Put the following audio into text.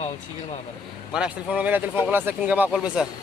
6 21. Mana shu telefon nomeriga telefon qilasizlar kimga ma'qul bo'lsa.